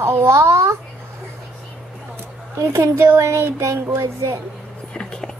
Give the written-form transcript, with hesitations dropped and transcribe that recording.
A wall. You can do anything with it. Okay.